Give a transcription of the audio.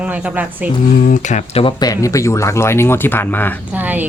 หน่วยกับหลักสิบ อืมครับแต่ว่า8นี่ไปอยู่หลักร้อยในงวดที่ผ่านมา ใช่